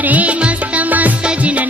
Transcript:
रे मस्त मस्त जिन।